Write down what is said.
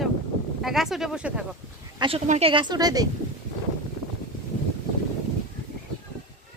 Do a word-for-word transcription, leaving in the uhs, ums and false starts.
গাছ উঠে বসে থাকো। আসো, তোমাকে গাছ উঠাই দেই।